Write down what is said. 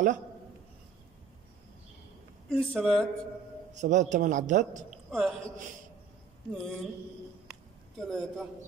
الثبات. ثبات 8 عدات. 1 2 3.